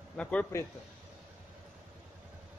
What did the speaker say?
Na cor preta.